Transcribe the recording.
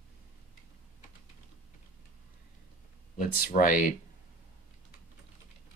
Let's write.